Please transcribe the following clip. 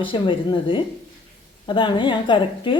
ആവശ്യം വരുന്നത്. അതാണ് ഞാൻ കറക്റ്റ്.